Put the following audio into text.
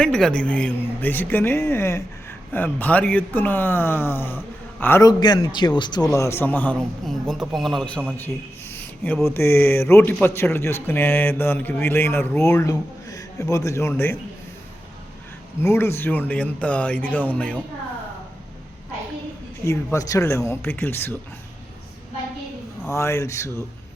కాదు, ఇవి బేసిక్గానే భారీ ఎత్తున ఆరోగ్యాన్ని ఇచ్చే వస్తువుల సమాహారం. గుంత పొంగనాలకు సంబంధించి, ఇకపోతే రోటి పచ్చళ్ళు చేసుకునే దానికి వీలైన రోళ్ళు, ఇకపోతే చూడండి నూడిల్స్ చూడండి ఎంత ఇదిగా ఉన్నాయో. ఇవి పచ్చళ్ళేమో, పికిల్స్, ఆయిల్స్.